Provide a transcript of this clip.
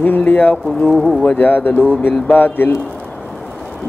ليأخذوه وجادلوا بالباطل.